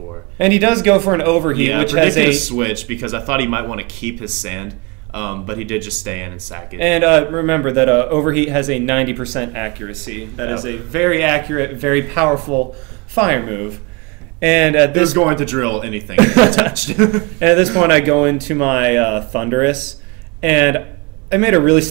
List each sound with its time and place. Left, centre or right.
0.4 s speech: centre